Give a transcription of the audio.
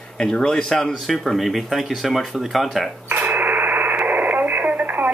And you're really sounding super, Mimi. Thank you so much for the contact. Thanks for the contact.